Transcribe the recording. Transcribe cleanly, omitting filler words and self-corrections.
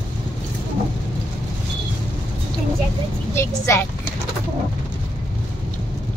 Zigzag.